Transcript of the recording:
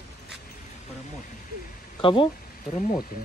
Перемотан. Кого? Перемотан.